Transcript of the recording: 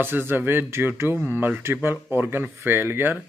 Passes away due to multiple organ failure.